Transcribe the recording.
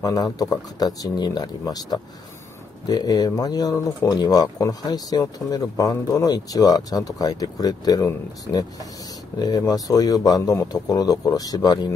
なんとか形になりました。で、マニュアルの方には、この配線を止めるバンドの位置はちゃんと書いてくれてるんですね。で、そういうバンドもところどころ縛り